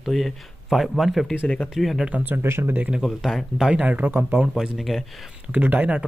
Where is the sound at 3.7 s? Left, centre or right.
Right.